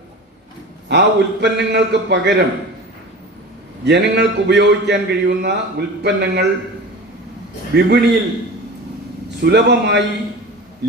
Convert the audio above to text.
ആ ഉൽപ്പന്നങ്ങൾക്ക് പകരം ജനങ്ങൾക്ക് ഉപയോഗിക്കാൻ കഴിയുന്ന ഉൽപ്പന്നങ്ങൾ വിപണിയിൽ സുലഭമായി.